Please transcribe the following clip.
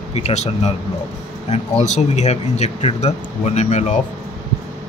Peterson nerve block. And also we have injected the 1 ml of